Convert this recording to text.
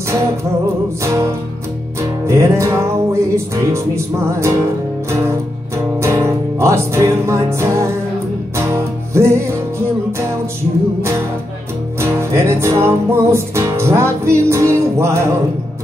Circles, and it always makes me smile. I spend my time thinking about you, and it's almost driving me wild.